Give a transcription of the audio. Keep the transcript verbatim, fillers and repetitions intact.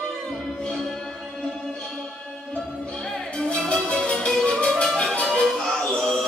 I love.